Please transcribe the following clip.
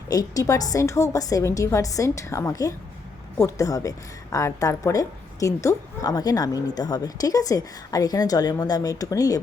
80% হোক বা 70% আমাকে করতে হবে, আর তারপরে কিন্তু আমাকে নামিয়ে নিতে হবে, ঠিক আছে। আর এখানে জলের মধ্যে আমি একটুখানি লেবু।